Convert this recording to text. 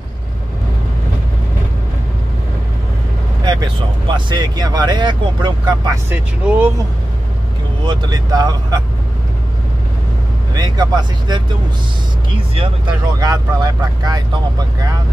É, pessoal, passei aqui em Avaré, comprei um capacete novo, que o outro ali tava. Vem, capacete deve ter uns 15 anos que tá jogado pra lá e pra cá e toma pancada.